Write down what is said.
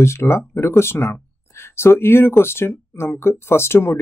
ചോദിച്ചിട്ടുള്ള ഒരു ക്വസ്റ്റ്യൻ ആണ്. സോ ഈ ഒരു ക്വസ്റ്റ്യൻ നമുക്ക് ഫസ്റ്റ്.